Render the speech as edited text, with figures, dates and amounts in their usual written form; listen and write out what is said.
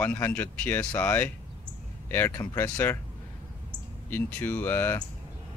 100 psi air compressor into a